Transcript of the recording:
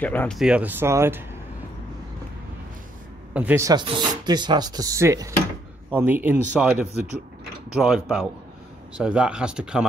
Get round to the other side, and this has to sit on the inside of the drive belt, so that has to come